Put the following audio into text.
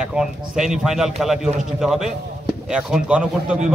এখন সেমিফাইনাল খেলাটি অনুষ্ঠিত হবে। এখন গণপূর্ত বিভাগ।